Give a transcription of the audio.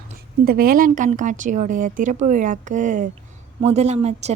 இந்த வேளாண் கண்காட்சியோடைய திறப்பு விழாக்கு முதலமைச்சர்.